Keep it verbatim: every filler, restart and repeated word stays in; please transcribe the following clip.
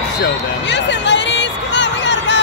Show them. Use it, ladies. Come on, we gotta go.